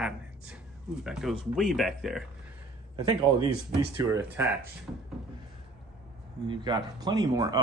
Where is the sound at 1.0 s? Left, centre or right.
Centre.